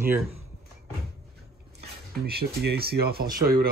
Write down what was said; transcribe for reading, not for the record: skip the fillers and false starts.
Here. Let me shut the AC off. I'll show you what